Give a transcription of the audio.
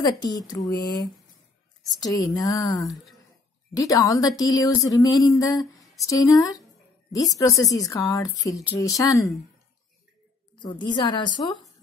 The tea through a strainer. Did all the tea leaves remain in the strainer? This process is called filtration. So these are also